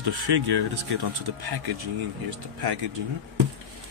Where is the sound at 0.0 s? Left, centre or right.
Right.